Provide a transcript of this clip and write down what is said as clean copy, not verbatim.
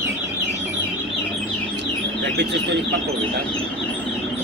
Jakby coś, to niech pan powie, tak?